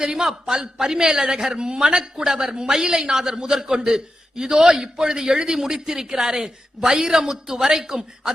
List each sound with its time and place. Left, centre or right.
0.0 s a man's voice: centre